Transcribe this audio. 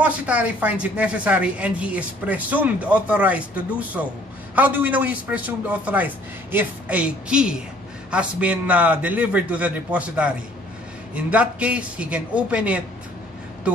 Depositary finds it necessary and he is presumed authorized to do so. How do we know he's presumed authorized? If a key has been delivered to the depositary. In that case, he can open it to